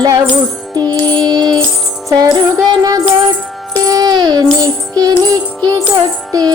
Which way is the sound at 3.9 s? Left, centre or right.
Right.